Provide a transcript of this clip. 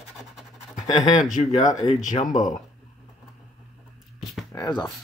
And you got a jumbo. There's a